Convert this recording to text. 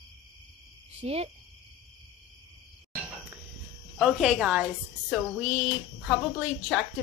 See it? Okay guys, so we probably checked